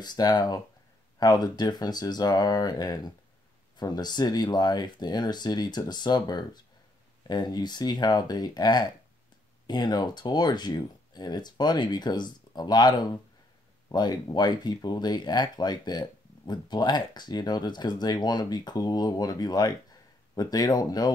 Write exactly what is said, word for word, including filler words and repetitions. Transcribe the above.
Lifestyle, how the differences are, and from the city life, the inner city to the suburbs, and you see how they act, you know, towards you. And it's funny because a lot of like white people, they act like that with blacks, you know, just because they want to be cool or want to be liked, but they don't know.